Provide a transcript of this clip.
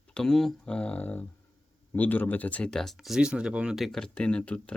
Тому буду робити цей тест. Звісно, для повноти картини тут